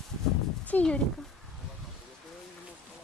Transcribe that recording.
Sì, Yurika.